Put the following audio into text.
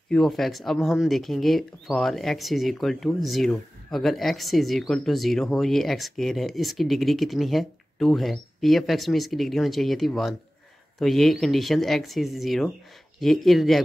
Q of x। अब हम देखेंगे for x is equal to 0। अगर x is equal to 0 हो, ये एक्स स्क्वायर है, इसकी डिग्री कितनी है? 2 है। P of x में इसकी डिग्री होनी चाहिए थी 1। तो ये condition x is 0, ये।